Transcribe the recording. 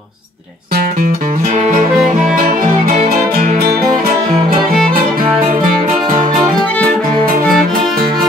Tres.